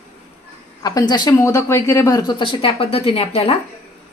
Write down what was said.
आपण जसे मोदक वगैरे भरतो तसे त्या पद्धतीने आपल्याला.